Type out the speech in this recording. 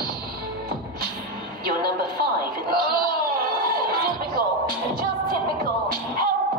You're number 5 in the queue. Typical. Just typical. Help.